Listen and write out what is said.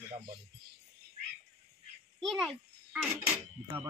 ई नाही।